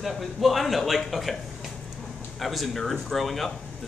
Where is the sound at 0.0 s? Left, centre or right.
Centre.